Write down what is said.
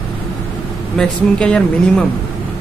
Maximum क्या यार, minimum.